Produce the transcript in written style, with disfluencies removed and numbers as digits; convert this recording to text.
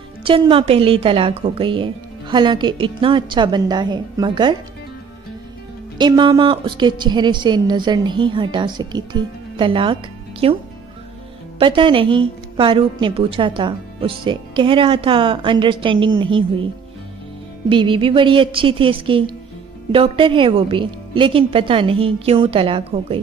चंद माह पहले ही तलाक हो गई है, हालांकि इतना अच्छा बंदा है, मगर। इमामा उसके चेहरे से नजर नहीं हटा सकी थी। तलाक क्यों? पता नहीं, फारूक ने पूछा था उससे। कह रहा था अंडरस्टैंडिंग नहीं हुई। बीवी भी बड़ी अच्छी थी इसकी, डॉक्टर है वो भी, लेकिन पता नहीं क्यों तलाक हो गई।